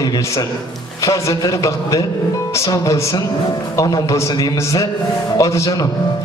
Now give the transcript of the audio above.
Bersin. Farzandlari baxtli, sog' bo'lsin, omon bo'lsin deymizda, otajonim.